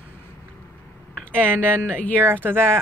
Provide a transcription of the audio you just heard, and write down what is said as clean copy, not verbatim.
And then a year after that,